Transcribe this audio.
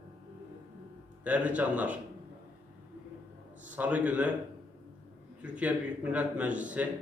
Değerli canlar, Salı günü Türkiye Büyük Millet Meclisi.